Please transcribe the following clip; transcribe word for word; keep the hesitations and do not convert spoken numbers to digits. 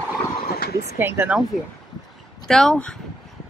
É por isso que ainda não viu. Então,